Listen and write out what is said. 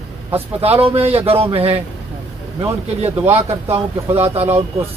अस्पतालों में या घरों में हैं, मैं उनके लिए दुआ करता हूँ कि खुदा ताला उनको।